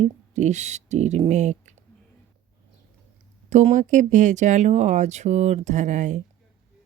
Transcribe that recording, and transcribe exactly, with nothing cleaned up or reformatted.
বৃষ্টির মেঘ তোমাকে ভেজালো অঝোর ধারায়।